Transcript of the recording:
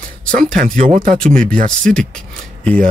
Sometimes your water too may be acidic.